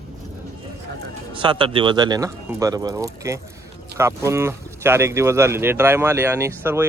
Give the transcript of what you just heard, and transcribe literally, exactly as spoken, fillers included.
सात आठ दिवस झाले ना? बरं बरं ओके. कापून चार एक दिवस झालेले, ड्राय माल आहे आणि सर्व.